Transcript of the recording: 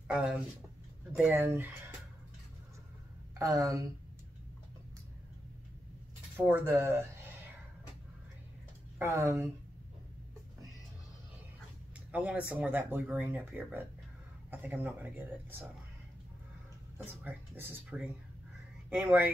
Then for the, I wanted some more of that blue-green up here, but I think I'm not going to get it, so that's okay. This is pretty. Anyway,